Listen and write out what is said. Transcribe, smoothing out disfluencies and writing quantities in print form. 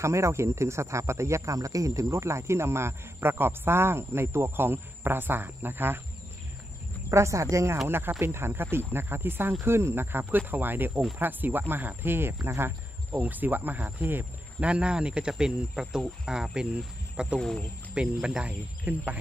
ทำให้เราเห็นถึงสถาปัตยกรรม และก็เห็นถึงลวดลายที่นำมาประกอบสร้างในตัวของปราสาทนะคะ ปราสาทยายเหงานะคะเป็นฐานคตินะคะที่สร้างขึ้นนะคะเพื่อถวายแด่องค์พระศิวะมหาเทพนะคะ องค์ศิวะมหาเทพ ด้านหน้านี่ก็จะเป็นประตูเป็นประตูเป็นบันไดขึ้นไป